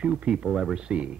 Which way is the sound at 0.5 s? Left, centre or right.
Centre.